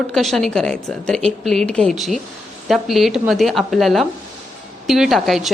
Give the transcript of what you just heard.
कशाने करायचं तर एक प्लेट घ्यायची, त्या प्लेटमध्ये आपल्याला तीळ टाकायचे.